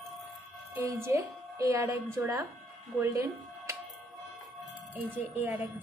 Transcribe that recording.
এই যে এই আর এক জোড়া গোল্ডেন, এই যে এই আর এক।